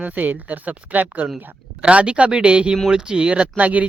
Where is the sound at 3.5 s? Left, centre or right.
Right.